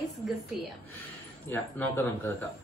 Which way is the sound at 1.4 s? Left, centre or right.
Centre.